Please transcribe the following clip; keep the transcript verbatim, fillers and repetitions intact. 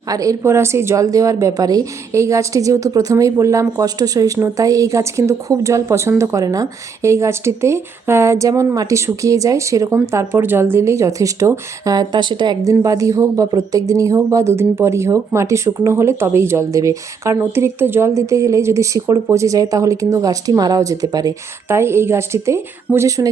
আর এরপর আসি জল দেওয়ার ব্যাপারে। এই গাছটি যেহেতু প্রথমেই বললাম কষ্ট সহিষ্ণু, তাই এই গাছ কিন্তু খুব জল পছন্দ করে না। এই গাছটিতে যেমন মাটি শুকিয়ে যায় সেরকম তারপর জল দিলেই যথেষ্ট। তা সেটা একদিন বাদই হোক বা প্রত্যেক দিনই হোক বা দুদিন পরই হোক, মাটি শুকনো হলে তবেই জল দেবে। কারণ অতিরিক্ত জল দিতে গেলে যদি শিকড় পচে যায় তাহলে কিন্তু গাছটি মারাও যেতে পারে। তাই এই গাছটিতে বুঝে শুনে।